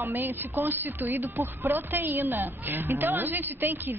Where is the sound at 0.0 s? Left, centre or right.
Right.